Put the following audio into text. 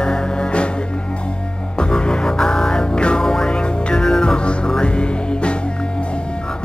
I'm going to sleep.